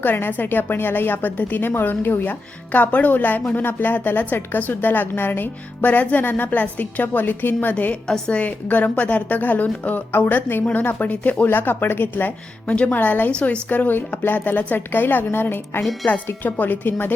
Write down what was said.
करण्यासाठी आपण याला या पद्धतीने मळून घेऊया. कापड ओला आहे म्हणून आपल्या हाताला चटकासुद्धा लागणार नाही. बऱ्याच जणांना प्लास्टिकच्या पॉलिथिनमध्ये असे गरम पदार्थ घालून आवडत नाही, म्हणून आपण इथे ओला कापड घेतलाय, म्हणजे मळायलाही सोयीस्कर होईल, आपल्या हाताला चटकाही लागणार नाही आणि प्लास्टिकच्या पॉलिथिनमध्ये.